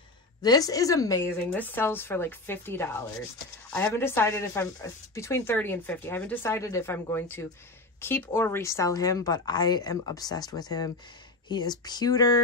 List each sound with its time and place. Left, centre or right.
0.4 s speech: centre